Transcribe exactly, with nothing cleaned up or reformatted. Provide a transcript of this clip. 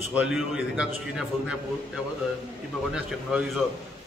Σχολείου, ειδικά του Σκηνέ Φουρνέ που εγώ, ε, είμαι γονέας και γνωρίζω.